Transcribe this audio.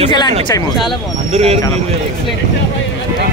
ఎలా అనిపించాయి మూవీ? చాలా బాగుంది. అందరూ వేరు, మీరు వేరు.